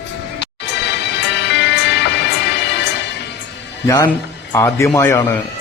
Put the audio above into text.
ഞാൻ ആദ്യമായാണ്